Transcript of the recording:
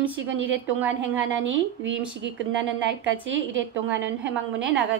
위임식은 이레 동안 행하나니 위임식이 끝나는 날까지 이레 동안은 회막문에 나가지.